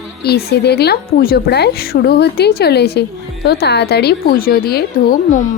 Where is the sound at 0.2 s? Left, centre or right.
Left.